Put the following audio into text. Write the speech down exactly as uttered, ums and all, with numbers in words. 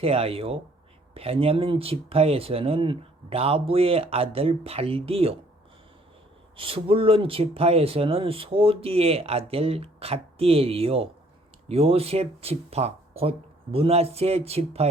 마아세야요, 베냐민 지파에서는 라부의 아들 발디요, 스불론 지파에서는 소디의 아들 갓디엘이요, 요셉 지파 곧 므낫세 지파.